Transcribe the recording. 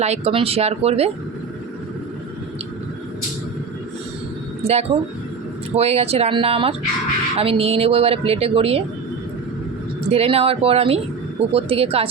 Like, comment, share করবে। দেখো হয়ে গেছে রান্না আমার। আমি নিয়ে নেবো এবারে প্লেটে গড়িয়ে। ঢেলে নেওয়ার পর আমি উপর থেকে কাঁচা।